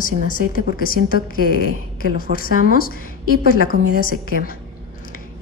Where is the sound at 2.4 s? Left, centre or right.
Left.